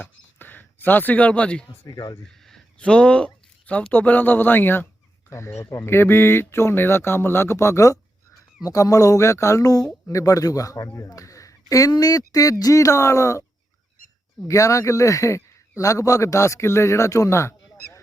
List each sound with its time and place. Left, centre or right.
0.0 s speech: left
1.9 s speech: left
2.2 s speech: centre
5.3 s a man's voice: left
14.4 s a man's voice: left